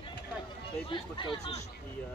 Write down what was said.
Twee buurtsportcoaches die.